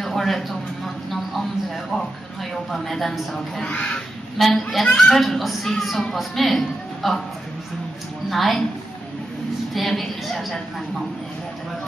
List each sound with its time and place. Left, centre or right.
0.0 s a sound: centre
2.7 s speech: centre
3.6 s speech: left
4.6 s speech: centre
8.3 s speech: centre
9.8 s speech: centre